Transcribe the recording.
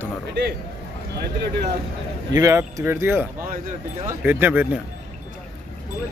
ఇవి పెడితే కదా, పెట్టినా.